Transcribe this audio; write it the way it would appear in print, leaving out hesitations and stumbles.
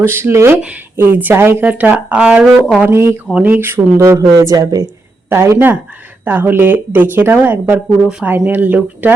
বসলে এই জায়গাটা আরও অনেক অনেক সুন্দর হয়ে যাবে, তাই না? তাহলে দেখে নাও একবার পুরো ফাইনাল লুকটা।